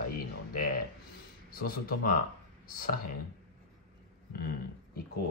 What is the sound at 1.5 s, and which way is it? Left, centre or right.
Speech, left.